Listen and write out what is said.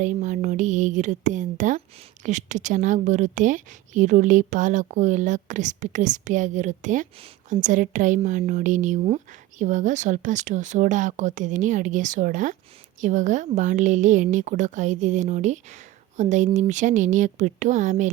Try ಮಾಡಿ ನೋಡಿ ಹೇಗಿರುತ್ತೆ ಅಂತ. ಎಷ್ಟು ಚೆನ್ನಾಗಿ ಬರುತ್ತೆ. ಈರುಳ್ಳಿ ಪಾಲಕ್ಕು ಎಲ್ಲ ಕ್ರಿಸ್ಪಿ ಕ್ರಿಸ್ಪಿಯಾಗಿರುತ್ತೆ. ಒಂದ್ಸರಿ ಟ್ರೈ ಮಾಡಿ ನೋಡಿ ನೀವು. ಇವಾಗ ಸ್ವಲ್ಪ ಸೋಡಾ ಹಾಕೋತಿದ್ದೀನಿ, ಅಡುಗೆ ಸೋಡಾ. ಇವಾಗ ಬಾಣಲೀಲಿ ಎಣ್ಣೆ ಕೂಡ ಕಾಯ್ದಿದೆ ನೋಡಿ. ಒಂದು 5 ನಿಮಿಷ ನೆನೆಯಕ್ಕೆ ಬಿಟ್ಟು ಆಮೇಲೆ.